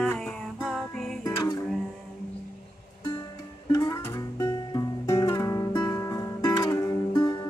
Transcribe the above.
I am, I'll be your friend.